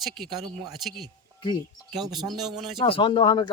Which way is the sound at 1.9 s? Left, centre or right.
Centre.